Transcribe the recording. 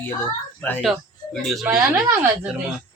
गेलो बाहेर व्हिडिओ. मला नाही सांगायचं ते. तर मग.